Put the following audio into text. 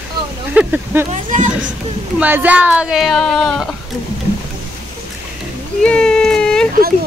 मजा आ गया. ये.